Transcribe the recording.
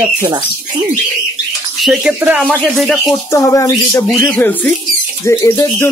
যাচ্ছে না। সেক্ষেত্রে আমাকে যেটা করতে হবে, আমি যেটা বুঝে ফেলছি যে এদের জন্য।